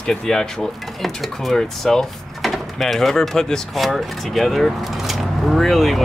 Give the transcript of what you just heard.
Get the actual intercooler itself. Man, whoever put this car together really